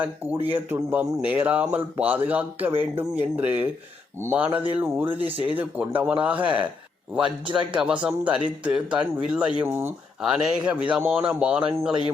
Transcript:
கூடிய துன்பம் நேராமல் பாதுகாக்க வேண்டும் என்று மனதில் உறுதி செய்து கொண்டவனாக வஜ்ர கவசம் தரித்து தன் வில்லையும் அநேக விதமான பானங்களையும்.